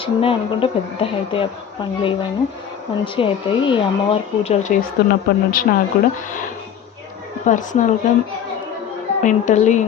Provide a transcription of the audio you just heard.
చిన్నవి అనుకుంటే పెద్దగా అవుతాయి ఆ పనులు ఏవైనా మంచిగా అవుతాయి. ఈ అమ్మవారి పూజలు చేస్తున్నప్పటి నుంచి నాకు కూడా పర్సనల్గా, మెంటల్లీ.